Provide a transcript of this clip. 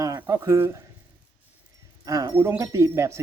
ก็คือ อุดมคติแบบ